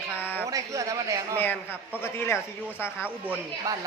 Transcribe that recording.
ครับ โอ้ในเครือตะวันแดงเนาะ แมนครับ ปกติแล้วสิอยู่สาขาอุบล บ้าน